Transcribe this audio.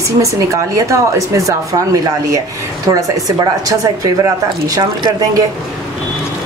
इसी में से निकाल लिया था और इसमें ज़ाफ़रान मिला लिया है थोड़ा सा, इससे बड़ा अच्छा सा एक फ्लेवर आता है। अब ये शामिल कर देंगे।